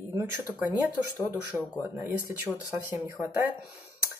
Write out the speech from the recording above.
Ну, что только нету, что душе угодно. Если чего-то совсем не хватает,